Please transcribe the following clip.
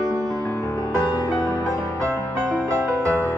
(no speech)